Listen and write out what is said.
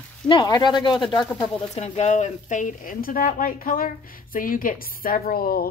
No, I'd rather go with a darker purple that's going to go and fade into that light color, so you get several